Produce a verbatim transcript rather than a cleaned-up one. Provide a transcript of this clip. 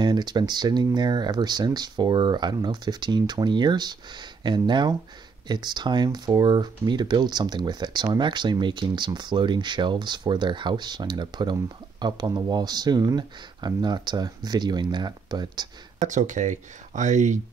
And it's been sitting there ever since for, I don't know, fifteen, twenty years. And now it's time for me to build something with it. So I'm actually making some floating shelves for their house. I'm gonna put them up on the wall soon. I'm not uh, videoing that, but that's okay. I